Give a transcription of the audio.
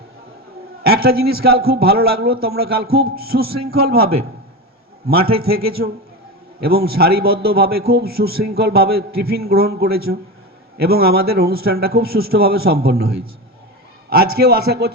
একটা জিনিস কাল খুব ভালো লাগলো, তোমরা কাল খুব সুশৃঙ্খলভাবে মাঠে থেকেছো এবং সারিবদ্ধভাবে খুব সুশৃঙ্খলভাবে টিফিন গ্রহণ করেছো এবং আমাদের অনুষ্ঠানটা খুব সুষ্ঠুভাবে সম্পন্ন হয়েছে। আজকেও আশা করছি।